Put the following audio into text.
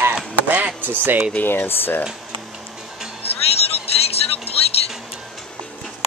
Matt to say the answer. Three little pigs in a blanket.